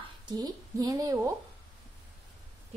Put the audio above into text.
ဒီမြင်းလေးကို